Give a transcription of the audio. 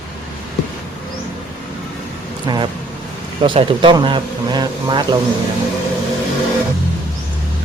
นะครับ เราใส่ถูกต้องนะครับเห็นไหมฮะ mark เรามีนะครับ